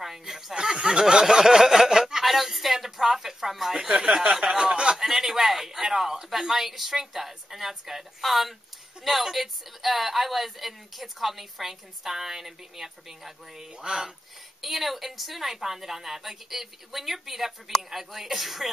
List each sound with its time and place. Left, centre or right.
0.0 s speech: centre
0.6 s speech: right
2.2 s speech: centre
3.7 s speech: right
4.9 s a man's voice: centre
14.6 s a woman's voice: centre